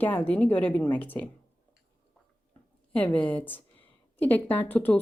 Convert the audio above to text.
Geldiğini görebilmekteyim. Evet. Dilekler tutulsun.